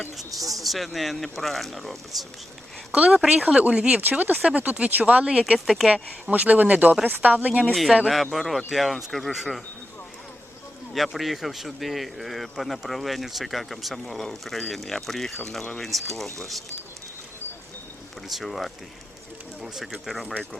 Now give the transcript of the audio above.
Це неправильно робиться все. Коли ви приїхали у Львів, чи ви до себе тут відчували якесь таке, можливо, недобре ставлення місцевих? Ні, наоборот, я вам скажу, що я приїхав сюди по направленню ЦК Комсомола України. Я приїхав на Волинську область працювати. Був секретарем райкому.